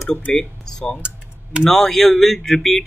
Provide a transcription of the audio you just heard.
Autoplay song. Now here we will repeat.